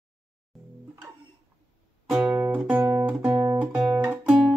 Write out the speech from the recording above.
(no speech)